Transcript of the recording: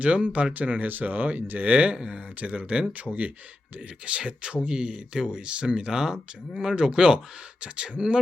발전을 해서 이제 제대로 된 촉이 이제 이렇게 새 촉이 되어 있습니다. 정말 좋고요. 자, 정말.